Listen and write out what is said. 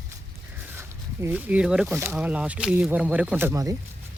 ఈడి వరకు ఉంటుంది, లాస్ట్ ఈ వరం వరకు ఉంటుంది మాది.